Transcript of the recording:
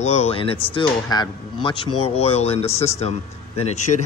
Low, and it still had much more oil in the system than it should.